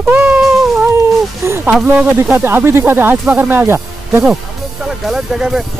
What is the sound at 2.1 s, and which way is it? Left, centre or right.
Speech, right.